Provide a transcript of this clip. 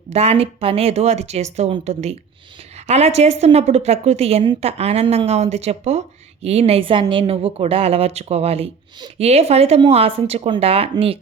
దాని పనేదో అది చేస్తూ ఉంటుంది. అలా చేస్తున్నప్పుడు ప్రకృతి ఎంత ఆనందంగా ఉంది చెప్పు. ఈ నైజాన్ని నువ్వు కూడా అలవర్చుకోవాలి. ఏ ఫలితము ఆశించకుండా నీ